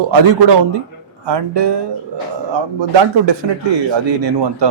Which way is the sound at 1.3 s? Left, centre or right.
Right.